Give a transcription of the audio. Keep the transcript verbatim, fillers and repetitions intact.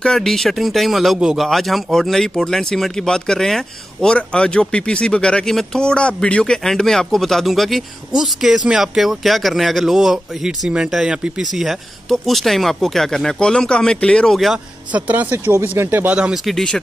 का D shuttering time अलग होगा। आज हम ordinary Portland cement की बात कर रहे हैं और जो पीपीसी वगैरह की मैं थोड़ा वीडियो के एंड में आपको बता दूंगा कि उस केस में आपके क्या करना है। अगर low heat cement है या पीपीसी है तो उस टाइम आपको क्या करना है। कॉलम का हमें क्लियर हो गया, सत्रह से चौबीस घंटे बाद हम इसकी डी।